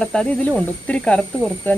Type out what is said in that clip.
അത് ഇതിലും ഉണ്ട് ഒത്തിരി കറുത്ത് കുറത്ത്.